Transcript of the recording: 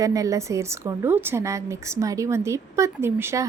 ಚಿಕನ್ನೆಲ್ಲ ಸೇರಿಸ್ಕೊಂಡು ಚೆನ್ನಾಗಿ ಮಿಕ್ಸ್ ಮಾಡಿ ಒಂದು 20 ನಿಮಿಷ.